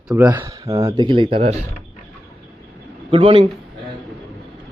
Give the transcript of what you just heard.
তোমরা দেখিলেই তারার। Good morning.